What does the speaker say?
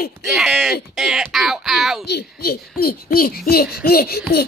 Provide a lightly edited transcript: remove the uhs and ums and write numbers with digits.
Ow, ow.